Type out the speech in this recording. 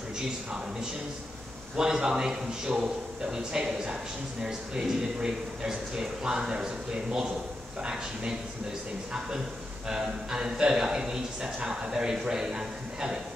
Reduce carbon emissions. One is about making sure that we take those actions and there is clear delivery, there is a clear plan, there is a clear model for actually making some of those things happen. And then thirdly, I think we need to set out a very brave and compelling